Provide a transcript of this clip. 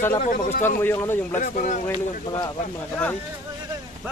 Sana po magustuhan mo yung vlogs ko ngayon, mga kabay.